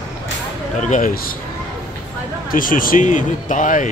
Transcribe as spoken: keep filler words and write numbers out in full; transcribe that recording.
Ntar guys. Itu sushi, itu Thai.